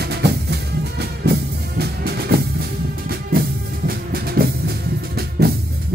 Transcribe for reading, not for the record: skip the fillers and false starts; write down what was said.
(no speech)